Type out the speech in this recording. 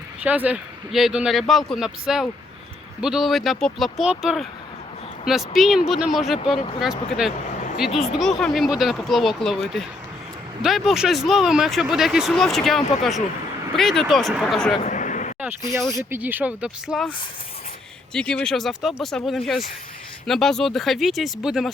Зараз я йду на рибалку, на Псел. Буду ловити на попла-попер. На спінінг буде, може, пару раз покидаю. Йду з другом, він буде на поплавок ловити. Дай Бог, щось зловимо, якщо буде якийсь уловчик, я вам покажу. Прийду, теж покажу як. Я вже підійшов до Псла. Тільки вийшов з автобуса, будемо зараз на базу отдыха «Вітязь», будемо.